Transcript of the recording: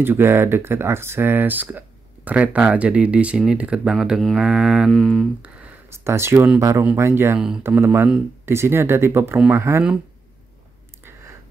Juga dekat akses kereta, jadi di sini dekat banget dengan stasiun Parung Panjang, teman-teman. Di sini ada tipe perumahan.